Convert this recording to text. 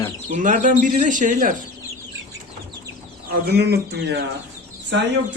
Bunlardan biri de şeyler. Adını unuttum ya. Sen yoktun.